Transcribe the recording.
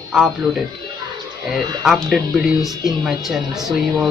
Uploaded update videos in my channel, so you all.